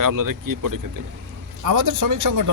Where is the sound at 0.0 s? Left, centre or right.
Right.